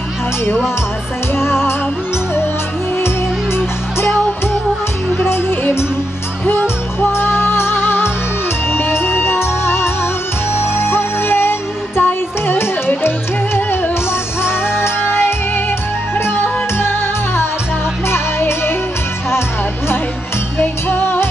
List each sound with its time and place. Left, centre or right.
1.3 s music: left
5.2 s music: left
14.8 s music: left
18.0 s music: left
20.5 s music: left